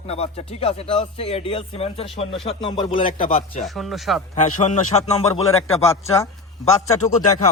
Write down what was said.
না বাচ্চা, ঠিক আছে। এটা হচ্ছে এডিএল সিমেন্টের 07 নম্বর বুলের একটা বাচ্চা। 07। হ্যাঁ, 07 নম্বর বুলের একটা বাচ্চা। বাচ্চাটুকু দেখাও।